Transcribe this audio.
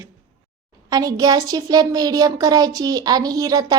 आणि गॅसची flame medium करायची आणि ही रताळी.